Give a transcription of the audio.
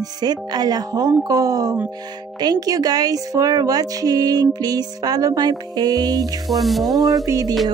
Pancit ala Hong Kong. Thank you guys for watching. Please follow my page for more videos.